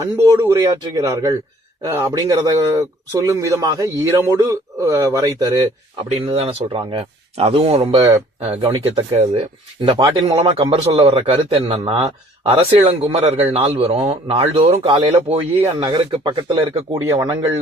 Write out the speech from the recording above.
அன்போடு உரையாற்றுகிறார்கள் அப்படிங்கிறத சொல்லும் விதமாக ஈரமொடு வரை தரு அப்படின்னு தானே சொல்றாங்க. அதுவும் ரொம்ப கவனிக்கத்தக்கது. இந்த பாட்டின் மூலமா கம்பர் சொல்ல வர்ற கருத்து என்னன்னா, அரசிளங்குமரர்கள் நால்வரும் நாள்தோறும் காலையில போய் அந்நகருக்கு பக்கத்துல இருக்கக்கூடிய வனங்கள்ல